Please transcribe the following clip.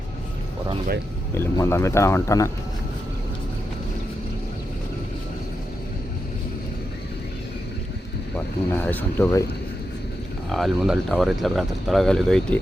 ಬರೋಣ ಬೈ. ಇಲ್ಲಿ ಮುಂದೆ ಅಮಿತನ ಹೊಂಟಾನ. ಪಾರ್ಕಿಂಗ್ನಾಗ ಹಾಯ್ಸಿ ಹೊಂಟೇವು ಬೈ. ಅಲ್ಲಿ ಮುಂದೆ ಅಲ್ಲಿ ಟವರ್ ಐತ್ಲ ಬೈ, ಅದ್ರ ತಳಗ ಅಲ್ಲಿ ಇದು ಐತಿ.